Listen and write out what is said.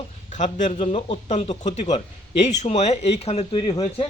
খাদ্যের জন্য অত্যন্ত ক্ষতিকর। এই সময়ে এইখানে তৈরি হয়েছে।